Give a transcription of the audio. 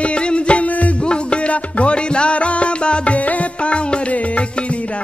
रिमझिम घूघरा घोड़ी लारा बाजे पाँव रे किणीरा।